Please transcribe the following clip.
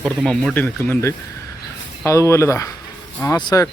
അപ്പുറത്ത് മമ്മൂട്ടി നിൽക്കുന്നുണ്ട്. അതുപോലെ ദാ ആസ.